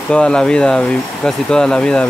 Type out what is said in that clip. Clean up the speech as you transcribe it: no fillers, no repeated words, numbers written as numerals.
Toda la vida, casi toda la vida.